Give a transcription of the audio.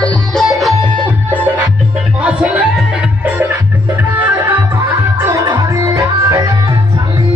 बात सुन ले।